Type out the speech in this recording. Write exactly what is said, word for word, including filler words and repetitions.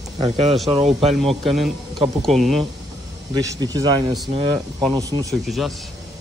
Arkadaşlar, Opel Mokka'nın kapı kolunu, dış dikiz aynasını ve panosunu sökeceğiz.